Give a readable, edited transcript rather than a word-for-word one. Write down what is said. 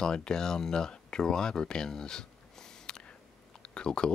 Upside down driver pins. Cool, cool.